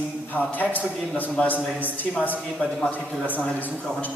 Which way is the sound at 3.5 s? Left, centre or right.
Left.